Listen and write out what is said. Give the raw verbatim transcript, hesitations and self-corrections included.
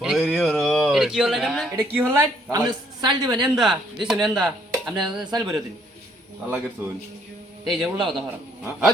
এটা কি হল লাইট আপনি? এটা কি হল লাইট? আপনি চাল দিবেন এন্দা দিছেন এন্দা, আপনি চাল ভরে দিন। লাগে তুই। এই যে উল্টা কথা হরাম। হ্যাঁ।